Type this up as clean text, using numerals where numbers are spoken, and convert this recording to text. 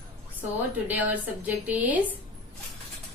So today our subject is